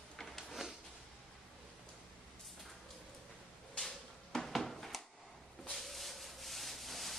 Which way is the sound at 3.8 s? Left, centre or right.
Centre.